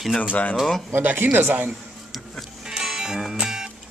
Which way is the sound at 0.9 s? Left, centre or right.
Right.